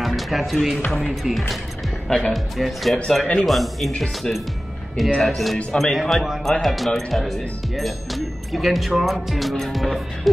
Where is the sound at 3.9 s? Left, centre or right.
Centre.